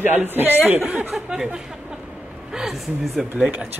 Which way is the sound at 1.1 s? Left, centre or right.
Centre.